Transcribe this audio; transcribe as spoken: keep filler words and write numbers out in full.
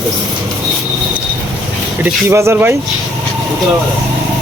এটা কি বাজার ভাই?